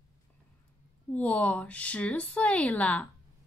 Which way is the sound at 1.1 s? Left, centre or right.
Centre.